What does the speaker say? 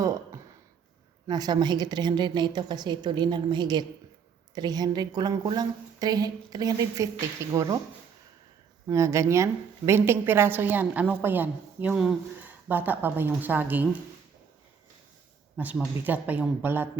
Nasa mahigit 300 na ito kasi ito dinar mahigit. 300 kulang-kulang, 350 siguro. Mga ganyan. 20 piraso yan. Ano pa yan? Yung bata pa ba yung saging? Mas mabigat pa yung balat.